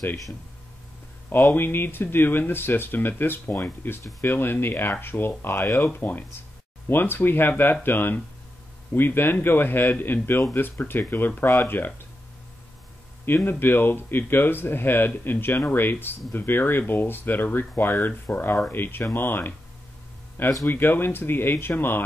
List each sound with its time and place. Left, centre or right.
1.5 s speech: left
13.2 s speech: left
20.6 s speech: left